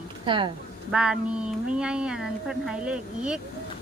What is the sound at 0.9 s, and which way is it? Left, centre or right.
Speech, centre.